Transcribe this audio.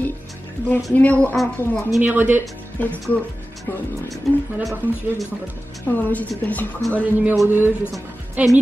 Bon, numéro 1 pour moi. Numéro 2. Let's go. Oh non. Ah là par contre celui-là je le sens pas trop. Oh moi j'ai tout perdu encore. Oh, le numéro 2, je le sens pas. Eh,